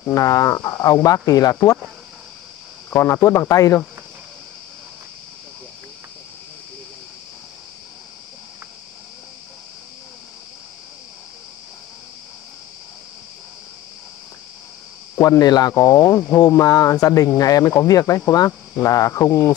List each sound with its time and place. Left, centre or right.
0.0 s speech: left
2.9 s a man's voice: left
3.2 s speech: left
15.2 s speech: left
15.7 s speech: left
16.3 s speech: left